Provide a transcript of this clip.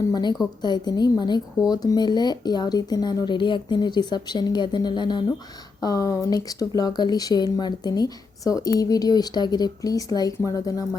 ಮನೆಗೆ ಹೋಗ್ತಾ ಇದ್ದೀನಿ. ಮನೆಗೆ ಹೋದ್ಮೇಲೆ ಯಾವ ರೀತಿ ನಾನು ರೆಡಿ ಆಗ್ತೀನಿ ರಿಸೆಪ್ಷನ್ಗೆ, ಅದನ್ನೆಲ್ಲ ನಾನು ನೆಕ್ಸ್ಟ್ ವ್ಲಾಗಲ್ಲಿ ಶೇರ್ ಮಾಡ್ತೀನಿ. ಸೊ ಈ ವಿಡಿಯೋ ಇಷ್ಟ ಆಗಿದ್ರೆ ಪ್ಲೀಸ್ ಲೈಕ್ ಮಾಡೋದನ್ನು.